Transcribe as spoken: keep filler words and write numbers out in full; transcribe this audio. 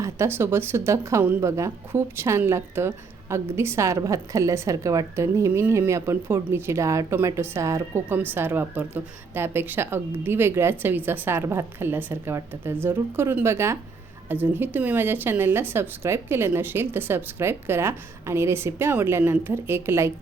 भातासोबतसुद्धा खाऊन बघा, खूप छान लागतं. अगदी सार भात खाल्ल्यासारखं वाटतं. नेहमी नेहमी आपण फोडणीची डाळ, टोमॅटो सार, कोकम सार वापरतो, त्यापेक्षा अगदी वेगळ्या चवीचा सार भात खाल्ल्यासारखं वाटतं. तर जरूर करून बघा. अजूनही तुम्ही माझ्या चॅनलला सबस्क्राईब केलं नसेल तर सबस्क्राईब करा आणि रेसिपी आवडल्यानंतर एक लाईक.